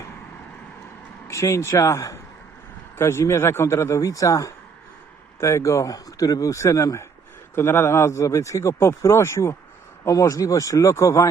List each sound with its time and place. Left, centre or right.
1.3 s speech: left